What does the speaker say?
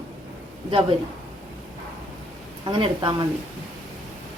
ജവരി, അങ്ങനെ എടുത്താൽ മതി.